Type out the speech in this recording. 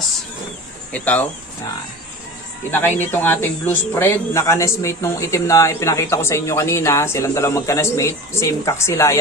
Ito. Yan. Inakay nitong ating blue spread. Naka-nestmate nung itim na ipinakita ko sa inyo kanina. Silang dalawa magka-nestmate. Same cock sila.